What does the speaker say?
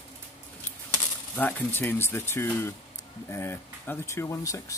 That contains the two, are they 2016?